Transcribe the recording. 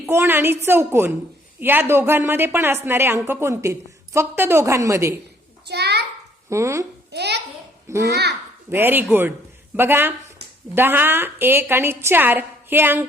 त्रिकोण आणि चौकोन या दोघांमध्ये पण असणारे अंक कोणते? फक्त दोघांमध्ये. 4, 1, 10. Very good. बघा, 10, 1 आणि 4 हे अंक.